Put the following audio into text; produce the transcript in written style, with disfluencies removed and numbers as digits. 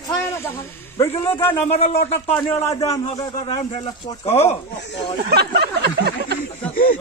बिजली का हमारे लोटक पानी वाला दे, हम हगे का रहम ढेलस पोछ। कहो।